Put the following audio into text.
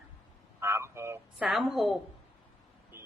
36 36.